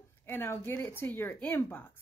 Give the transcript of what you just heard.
and I'll get it to your inbox.